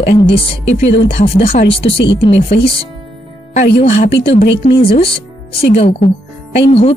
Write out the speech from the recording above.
End this if you don't have the courage to see it in my face. Are you happy to break me, Zeus? Sigaw ko. I'm hoping.